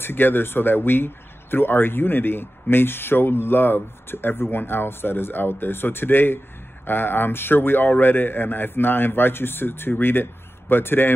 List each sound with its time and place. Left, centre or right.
0.0 s speech: left